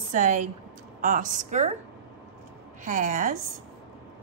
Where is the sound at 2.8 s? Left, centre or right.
Right.